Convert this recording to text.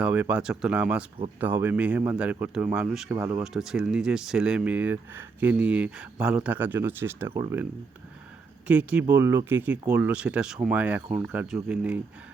হবে, পাঁচ ওয়াক্ত নামাজ পড়তে হবে, মেহমানদারি করতে হবে, মানুষকে ভালোবাসতে হবে, নিজের ছেলে মেয়েকে নিয়ে ভালো থাকার জন্য চেষ্টা করবেন। কে কী বললো, কে কী করলো সেটা সময় এখনকার যুগে নেই।